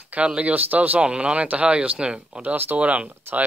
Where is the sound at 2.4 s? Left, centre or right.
Right.